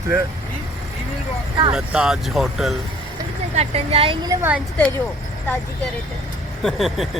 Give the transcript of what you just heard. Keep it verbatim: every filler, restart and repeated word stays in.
ഇവിടെ താജ് ഹോട്ടൽ. ഒരു കട്ടൻ ചായെങ്കിലും വാങ്ങിച്ചു തരുമോ താജി കയറിയിട്ട്?